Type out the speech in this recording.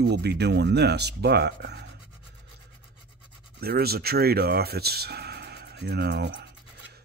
Will be doing this, but there is a trade-off. It's, you know,